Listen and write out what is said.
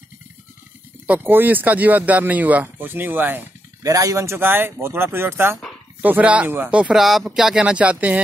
तो कोई इसका जीर्णोद्धार नहीं हुआ? कुछ नहीं हुआ है। बैराज बन चुका है, बहुत बड़ा प्रोजेक्ट था। तो फिर आप क्या कहना चाहते हैं?